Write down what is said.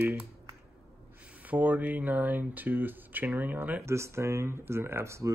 49 tooth chainring on it. This thing is an absolute